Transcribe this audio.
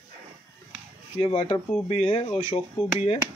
ये वाटरप्रूफ भी है और शॉक प्रूफ भी है।